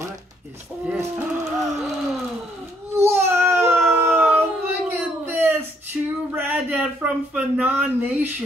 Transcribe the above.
What is this? Whoa! Look at this! Two Rad Dad from Phenom Nation.